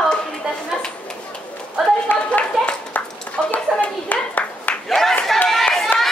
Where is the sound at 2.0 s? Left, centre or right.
Left.